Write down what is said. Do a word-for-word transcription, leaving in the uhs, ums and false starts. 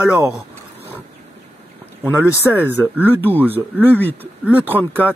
Alors, on a le seize, le douze, le huit, le trente-quatre.